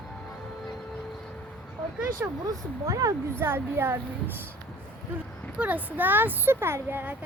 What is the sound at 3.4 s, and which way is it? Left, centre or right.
Speech, right.